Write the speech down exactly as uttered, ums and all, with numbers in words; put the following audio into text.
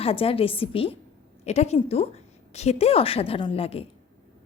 ভাজার রেসিপি, এটা কিন্তু খেতে অসাধারণ লাগে।